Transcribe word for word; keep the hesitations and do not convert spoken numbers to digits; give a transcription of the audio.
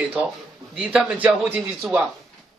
头，离他们家附近去住啊。